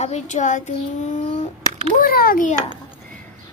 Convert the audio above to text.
अभी जादू बुरा आ गया।